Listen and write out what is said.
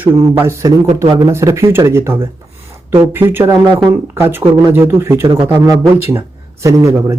By selling করতে পারবে না, সেটা ফিউচারে যেতে হবে। তো ফিউচারে আমরা এখন কাজ করবো না, যেহেতু ফিউচারের কথা আমরা বলছি না সেলিংয়ের ব্যাপারে।